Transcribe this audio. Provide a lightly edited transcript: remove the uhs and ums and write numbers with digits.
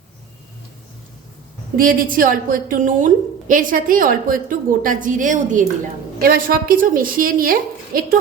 দিয়ে দিচ্ছি অল্প একটু নুন, এর সাথেই অল্প একটু গোটা জিরেও দিয়ে দিলাম। এবার সব কিছু মিশিয়ে নিয়ে একটু